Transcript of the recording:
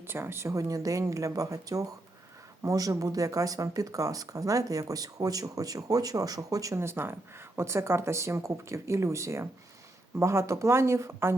Сьогодні день для багатьох може буде якась вам підказка. Знаєте, якось хочу, хочу, хочу, а що хочу, не знаю. Оце карта сім кубків, ілюзія. Багато планів, а